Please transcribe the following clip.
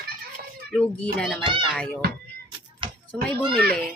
Lugi na naman tayo. So, may bumili.